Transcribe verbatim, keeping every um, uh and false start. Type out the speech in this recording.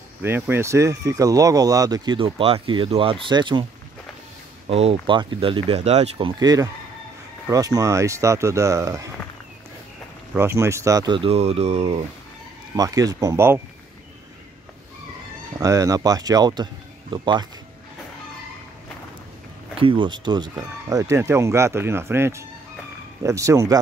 Venha conhecer, fica logo ao lado aqui do Parque Eduardo sétimo, ou Parque da Liberdade, como queira. Próxima estátua da Próxima estátua do, do Marquês de Pombal, é, na parte alta do parque. Que gostoso, cara. Olha, tem até um gato ali na frente. Deve ser um gato.